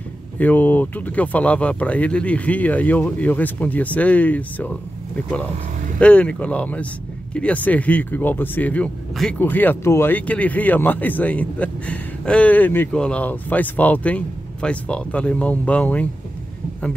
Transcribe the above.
Tudo que eu falava para ele, ele ria e eu respondia assim: ei, seu Nicolau, ei, Nicolau, mas queria ser rico igual você, viu? Rico ria à toa, aí que ele ria mais ainda. Ei, Nicolau, faz falta, hein? Faz falta, alemão bom, hein?